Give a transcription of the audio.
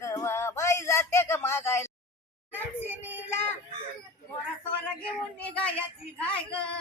बाई जाते ग मागायला लक्ष्मीला, पोरा सोरा घेऊन निघायाची घाय ग.